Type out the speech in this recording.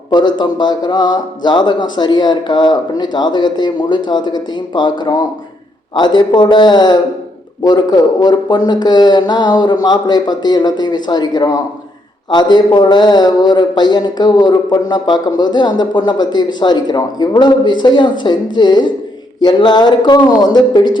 பொருத்தம் பார்க்குறோம், ஜாதகம் சரியாக இருக்கா அப்படின்னு ஜாதகத்தையும் முழு ஜாதகத்தையும் பார்க்குறோம். அதே போல் ஒரு பொண்ணுக்குன்னா ஒரு மாப்பிள்ளையை பற்றி எல்லாத்தையும் விசாரிக்கிறோம். அதே போல் ஒரு பையனுக்கு ஒரு பொண்ணை பார்க்கும்போது அந்த பொண்ணை பற்றி விசாரிக்கிறோம். இவ்வளோ விஷயம் செஞ்சு எல்லாருக்கும் வந்து பிடிச்ச.